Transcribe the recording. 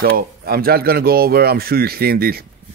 So I'm just gonna go over, I'm sure you've seen this.